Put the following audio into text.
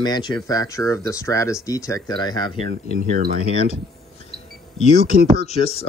Manufacturer of the Stratus Detek that I have here in my hand. You can purchase